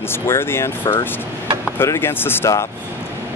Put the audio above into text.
And square the end first, put it against the stop.